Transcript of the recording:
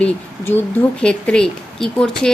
যুদ্ধক্ষেত্রে কি করছে?